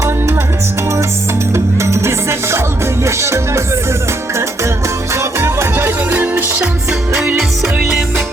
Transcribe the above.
Anlatmaz. Bize kaldı yaşaması bu kadar. Kim gülmüş şansı öyle söylemek.